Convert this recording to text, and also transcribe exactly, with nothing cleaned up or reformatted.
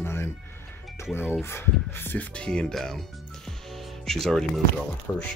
nine, twelve, fifteen down. She's already moved all of her